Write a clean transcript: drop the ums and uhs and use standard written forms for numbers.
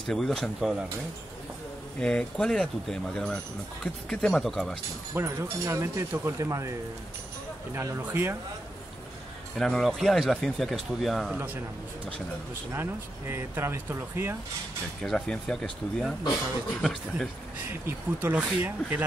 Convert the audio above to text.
Distribuidos en toda la red. ¿Cuál era tu tema? ¿Qué tema tocabas tú? Bueno, yo generalmente toco el tema de enanología. Enanología es la ciencia que estudia los enanos. Los enanos. Los enanos. Travestología. Que es la ciencia que estudia los travestis. Y putología, que es la